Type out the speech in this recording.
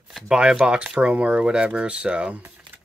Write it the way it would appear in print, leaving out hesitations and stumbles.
Buy a box promo or whatever, so.